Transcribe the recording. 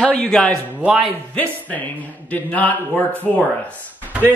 Tell you guys why this thing did not work for us. This